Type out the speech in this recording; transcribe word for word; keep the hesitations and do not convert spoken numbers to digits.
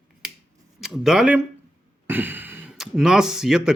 Далі у нас є.